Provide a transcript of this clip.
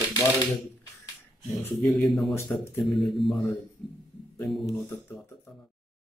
Баары эле ошо келгенден баштап бүт эмелердин баары эме болуп атат деп атат. Анан.